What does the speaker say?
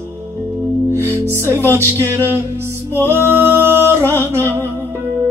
սև աչքերս մոռանամ։